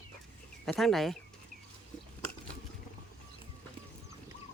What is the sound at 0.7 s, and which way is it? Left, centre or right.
Speech, centre.